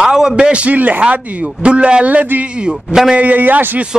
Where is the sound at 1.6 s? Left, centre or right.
Right.